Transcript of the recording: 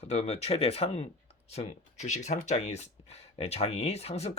그다음에 최대 상승 주식 상장이 장이 상승.